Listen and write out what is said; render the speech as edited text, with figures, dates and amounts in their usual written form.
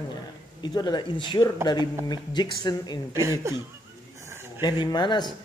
Itu adalah insure dari Mick Jackson Infinity. Yang dimana